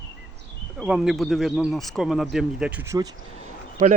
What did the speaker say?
Вам не буде видно, но з комина дим йде чуть-чуть.